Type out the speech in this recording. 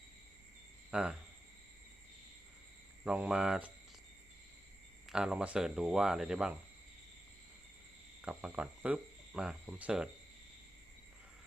ลองมา search ดูว่าอะไรได้บ้าง กลับมาก่อนปุ๊บ มาผม search